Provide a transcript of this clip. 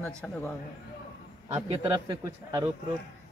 अच्छा लगा होगा। आपके तरफ से कुछ आरोप रोप?